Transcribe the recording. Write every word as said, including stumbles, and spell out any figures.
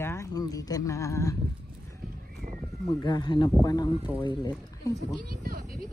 Hindi ka na maghahanap pa ng toilet. Ay,